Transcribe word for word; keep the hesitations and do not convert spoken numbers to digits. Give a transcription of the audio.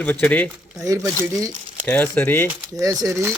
பச்சடி, தயிர் பச்சடி, கேசரி, கேசரி.